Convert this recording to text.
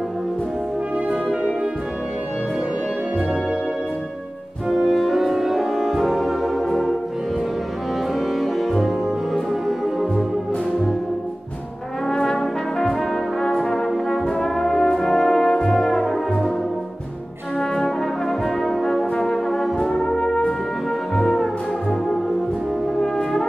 (no speech)